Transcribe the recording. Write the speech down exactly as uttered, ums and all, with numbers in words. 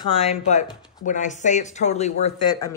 Time, but when I say it's totally worth it, I mean,